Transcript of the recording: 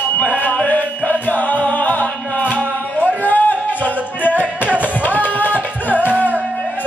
महल खजाना। और चलते के साथ।